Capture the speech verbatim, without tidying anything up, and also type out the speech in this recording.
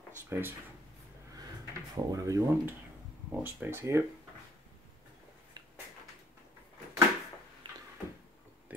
Space for whatever you want. More space here.